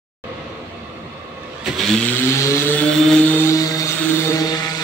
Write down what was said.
(no speech)